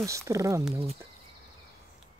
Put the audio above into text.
Странно вот.